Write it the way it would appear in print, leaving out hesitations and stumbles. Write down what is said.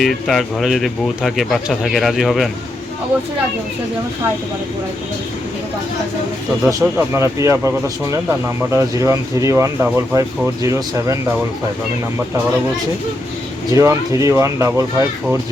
তার ঘরে যদি বউ থাকে, বাচ্চা থাকে, রাজি হবেন? অবশ্যই রাজি হবো, সে যদি আমার খাওয়াইতে পারে, পড়াইতে পারে, সুখে দুঃখে পাশে থাকে অবশ্যই। তো দর্শক, আপনারা পিয়া আপার কথা শুনলেন। তার নাম্বারটা 01315540755। আমি নাম্বারটা আবারও বলছি, 0131554।